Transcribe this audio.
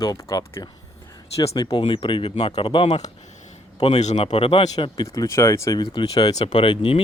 До обкатки. Чесний повний привід на карданах, понижена передача, підключається і відключається передній міст.